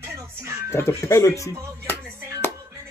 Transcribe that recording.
Got the penalty.